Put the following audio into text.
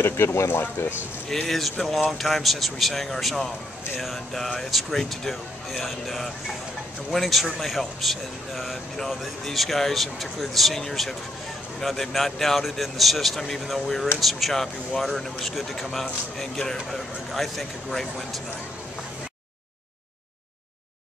A good win like this? It has been a long time since we sang our song, and it's great to do. And winning certainly helps. And you know, these guys, and particularly the seniors, have, you know, they've not doubted in the system, even though we were in some choppy water, and it was good to come out and get, I think, a great win tonight.